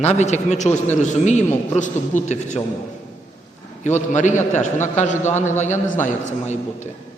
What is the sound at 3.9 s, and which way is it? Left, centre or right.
A man's voice, left.